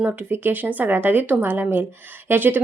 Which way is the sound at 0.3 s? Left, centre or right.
Right.